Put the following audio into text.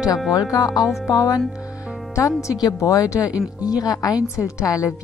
Der Wolga aufbauen, dann die Gebäude in ihre Einzelteile.